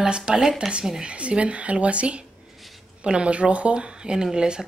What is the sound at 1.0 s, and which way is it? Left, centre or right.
Speech, right.